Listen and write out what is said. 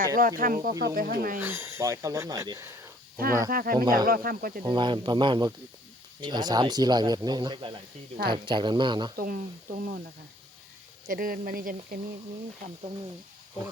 ากลอดถ้ำก็เข้าไปข้างใน บอยเข้ารถหน่อยดิ ผมว่า ถ้าใครไม่อยากลอดถ้ำก็จะเดิน ผมว่าประมาณว่า มีร้านอะไร 300-400เมตรนี่เนาะ เช็คหลาย ๆ ที่ดู จากนั้นมาเนาะ ตรงโน่นนะคะจะเดินมานี่จะมีถ้ำตรงนี้